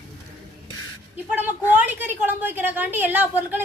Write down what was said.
இப்போ நம்ம கோழிக்கறி குழம்பு வைக்கிறக்காண்டி எல்லா பொருட்களும்.